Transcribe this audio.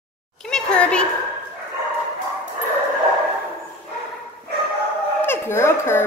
Come here, Kirby. Good girl, Kirby.